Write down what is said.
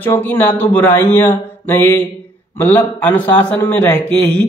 बच्चों की ना तो बुराइयां न ये, मतलब अनुशासन में रह के ही।